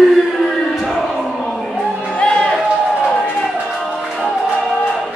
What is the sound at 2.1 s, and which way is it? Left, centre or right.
Music, centre.